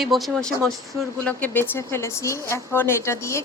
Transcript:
বসে বসে মসুরগুলোকে বেছে ফেলেছি। এখন এটা দিয়ে।